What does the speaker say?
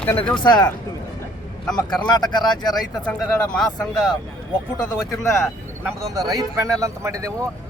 ಇವತ್ತಿನ ದಿವಸ ನಮ್ಮ ಕರ್ನಾಟಕ ರಾಜ್ಯ ರೈತ ಸಂಘಗಳ ಮಹಾಸಂಘ ಒಕ್ಕೂಟದ ವತಿಯಿಂದ ನಮ್ಮದೊಂದು ರೈತ ಪ್ಯಾನೆಲ್ ಅಂತ ಮಾಡಿದೆವು.